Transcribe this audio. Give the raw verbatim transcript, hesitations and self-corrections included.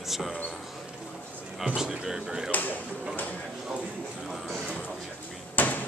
It's uh, obviously very, very helpful. Um, and, uh, you know, we, we